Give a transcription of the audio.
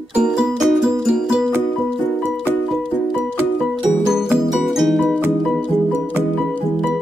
(no speech)